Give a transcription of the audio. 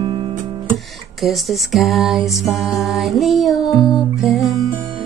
'Cause the sky is finally open.